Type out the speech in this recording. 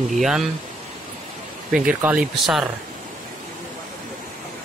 Ketinggian pinggir kali besar.